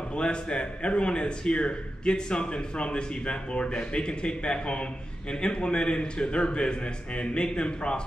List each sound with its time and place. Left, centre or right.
0.1 s a man's voice: left